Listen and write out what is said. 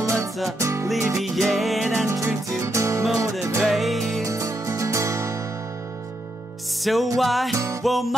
Let's alleviate and drink to motivate. So I won't.